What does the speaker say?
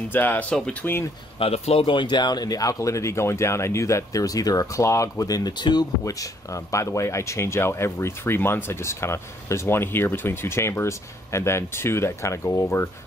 And so between the flow going down and the alkalinity going down, I knew that there was either a clog within the tube, which, by the way, I change out every 3 months. I just kind of, there's one here between two chambers, and then two that kind of go over.